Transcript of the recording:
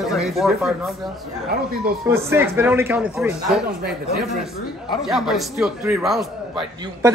Made 4 or 5 knockdowns. I don't think those. It was 6, but it only counted 3. Knockdowns made the difference. Yeah, but it's still 3 rounds. But you. But.